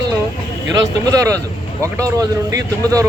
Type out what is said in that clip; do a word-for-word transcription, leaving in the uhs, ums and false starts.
ఈరోజు తొమ్మిదో రోజు, ఒకటో రోజు నుండి తొమ్మిదో.